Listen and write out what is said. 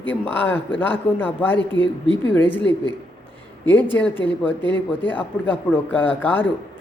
నాకు నా భార్యకి బీపీ రైజ్లు అయిపోయి ఏం చేయాలో తెలియపోతే అప్పటికప్పుడు ఒక కారు.